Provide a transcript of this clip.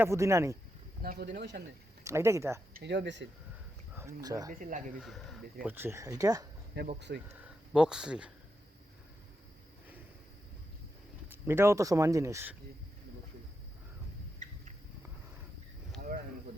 পুদিনা নি? না, পুদিনা ওই সামনে। এটা কিতা? এটাও বেশি। আচ্ছা। বেশি লাগে, বেশি বেশি। বুঝছি। এটা? হ্যাঁ, বক্সই। বক্সরি। এটাও তো সমান জিনিস। জি, বক্সই। আবার।